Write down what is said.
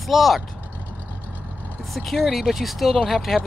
It's locked. It's security, but you still don't have to have